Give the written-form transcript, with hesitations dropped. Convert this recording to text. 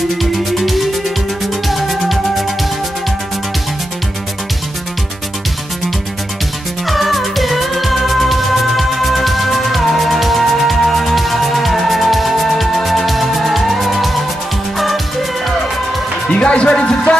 You guys ready to dance?